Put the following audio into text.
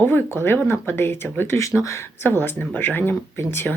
Коли вона подається виключно за власним бажанням пенсіонера.